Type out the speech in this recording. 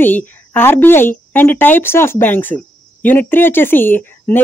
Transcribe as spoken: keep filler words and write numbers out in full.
R B I and types of banks. Unit three వచ్చేసి.